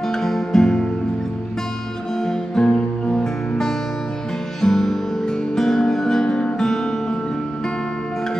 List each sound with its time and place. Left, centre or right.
0.1 s music: centre
2.2 s music: centre
4.6 s music: centre